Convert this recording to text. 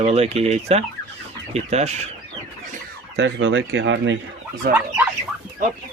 Велике яйце і теж великий гарний зародиш. Оп.